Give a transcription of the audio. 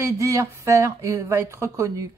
Dire, faire et va être reconnu.